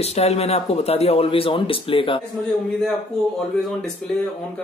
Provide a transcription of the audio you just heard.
Style मैंने आपको बता दिया always on display का। मुझे उम्मीद है आपको always on display on.